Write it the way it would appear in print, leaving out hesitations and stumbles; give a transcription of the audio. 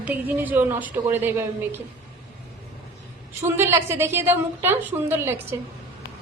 অর্ধেক জিনিস ও নষ্ট করে দেয় এভাবে মেখে। সুন্দর লাগছে, দেখিয়ে দাও মুখটা, সুন্দর লাগছে।